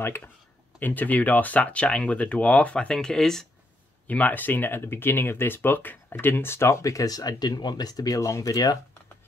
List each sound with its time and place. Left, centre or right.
0.0 s speech: left; by 3.4 s centre
4.1 s speech: left
6.8 s speech: left